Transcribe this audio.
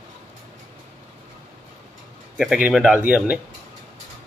Category में डाल दिया हमने।